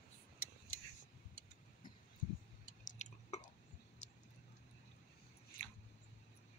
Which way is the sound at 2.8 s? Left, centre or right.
Left.